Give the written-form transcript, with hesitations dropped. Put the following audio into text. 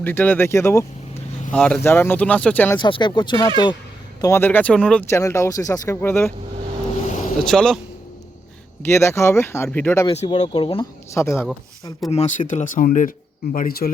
ডিটেলে দেখিয়ে দেবো। আর যারা নতুন আসছো, চ্যানেল সাবস্ক্রাইব করছো না, তো তোমাদের কাছে অনুরোধ, চ্যানেলটা অবশ্যই সাবস্ক্রাইব করে দেবে। তো চলো গিয়ে দেখা হবে, আর ভিডিওটা বেশি বড় করবো না, সাথে থাকো। কালপুর মা শীতলা সাউন্ডের বাড়ি চলে।